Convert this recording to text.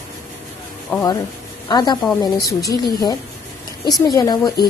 और आधा पाव मैंने सूजी ली है। इसमें जो है ना वो एक